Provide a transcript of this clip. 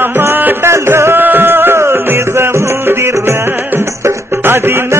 మాటలో నిజముందిరా అది.